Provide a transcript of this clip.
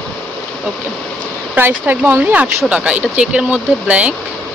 ওকে, price থাকবে only 800 টাকা। এটা চেকের মধ্যে ব্ল্যাক।